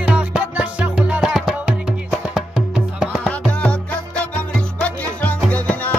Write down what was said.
راښکته شه خوله راکه ورکې. زما د کس د بنګړي شپه کې ژرنګوینه.